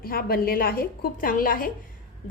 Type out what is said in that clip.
हा बनलेला आहे, खूप चांगला आहे.